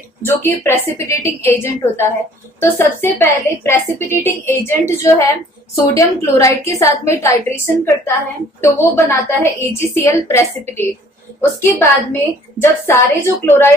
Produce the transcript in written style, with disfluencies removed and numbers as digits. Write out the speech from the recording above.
जो कि precipitating agent होता है। तो सबसे पहले प्रेसिपिटेटिंग एजेंट जो है सोडियम क्लोराइड के साथ में टाइट्रेशन करता है तो वो बनाता है AgCl precipitate. उसके बाद में जब सारे जो क्लोराइड